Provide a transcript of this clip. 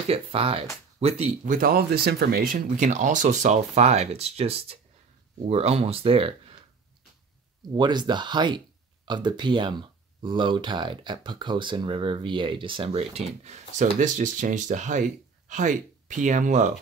Look at 5. With all of this information, we can also solve 5. It's just, we're almost there. What is the height of the PM low tide at Poquoson River, VA, December 18th? So this just changed the height, PM low.